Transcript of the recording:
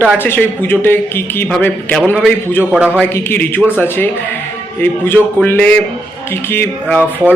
আছে, সেই পুজোতে কী কীভাবে কেমনভাবে এই পুজো করা হয়, কী কী রিচুয়ালস আছে, এই পুজো করলে কী কী ফল।